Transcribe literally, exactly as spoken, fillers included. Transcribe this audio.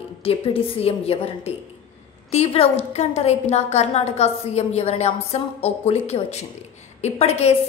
Deputy CM ఎవరంటే తీవ్ర ఉత్కంఠ రేపిన కర్ణాటక సీఎం ఎవరనే అంశం ఓ కొలిక్కి వచ్చింది. ఇప్పటికే.